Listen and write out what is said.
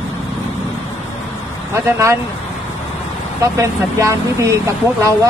เพราะฉะนั้น ก็เป็นสัญญาณที่ดีกับพวกเราว่า